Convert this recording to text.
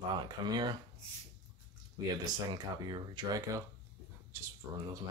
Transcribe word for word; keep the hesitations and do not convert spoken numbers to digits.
Violent Chimera. We have the second copy of Redrago, just for one of those.